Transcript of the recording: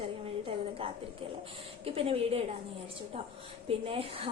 അറിയാൻ വേണ്ടിയിട്ട് എല്ലാവരും കാത്തിരിക്കുകയല്ലേ. എനിക്ക് പിന്നെ വീഡിയോ ഇടാമെന്ന് വിചാരിച്ചു കേട്ടോ. പിന്നെ.